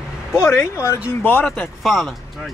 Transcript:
Porém, hora de ir embora, Teco, fala.